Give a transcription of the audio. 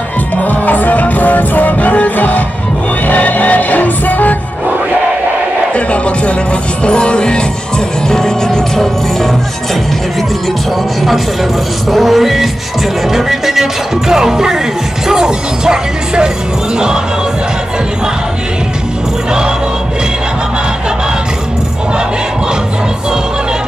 I said I'm going to America. You said? And I'ma tell him about the stories, tell him everything you taught me, tell him everything you taught me. I tell him about the stories, tell him everything you taught me. Go, 3, 2, 1, you say.